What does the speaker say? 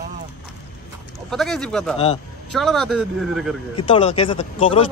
पता क्या चिपका था? हाँ। चढ़ रहा था धीरे धीरे करके। कितना बड़ा था, कैसा था? कॉकरोच।